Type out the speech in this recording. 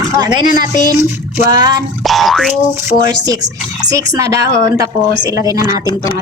Lagay na natin 1, 2, 4, 6. 6 na dahon. Tapos ilagay na natin tong